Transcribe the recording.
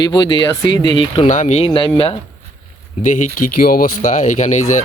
বিপদে আছি, দেখি একটু নামিমা দেখি কি কি অবস্থা। এখানে এই যে।